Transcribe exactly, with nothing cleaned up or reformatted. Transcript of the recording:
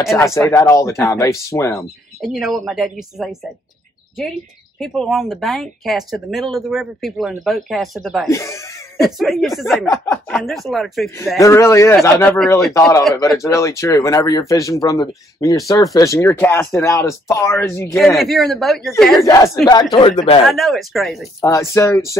I say that all the time. They swim. And you know what my dad used to say? He said, Judy, people are on the bank, cast to the middle of the river. People are in the boat, cast to the bank. That's what he used to say. And there's a lot of truth to that. There really is. I never really thought of it, but it's really true. Whenever you're fishing from the, when you're surf fishing, you're casting out as far as you can. And if you're in the boat, you're casting, you're casting back toward the bank. I know, it's crazy. Uh, so, so.